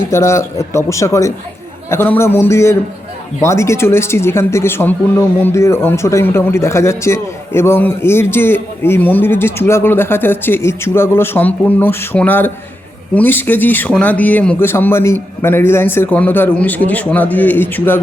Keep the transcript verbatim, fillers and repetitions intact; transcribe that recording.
তারা তপস্যা করে। এখন আমরা মন্দিরের বাঁদিকে চলে এসেছি, যেখান থেকে সম্পূর্ণ মন্দিরের অংশটাই মোটামুটি দেখা যাচ্ছে। এবং এর যে এই মন্দিরের যে চূড়াগুলো দেখা যাচ্ছে, এই চূড়াগুলো সম্পূর্ণ সোনার। উনিশ কেজি সোনা দিয়ে মুকেশ আম্বানি, মানে রিলায়েন্সের কর্ণধার, উনিশ কেজি সোনা দিয়ে এই চূড়া।